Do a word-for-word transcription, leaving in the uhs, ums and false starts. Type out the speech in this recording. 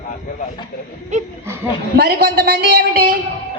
మరి కొంతమంది ఏమిటి?